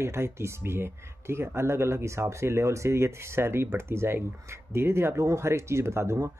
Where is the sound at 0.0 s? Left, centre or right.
Right.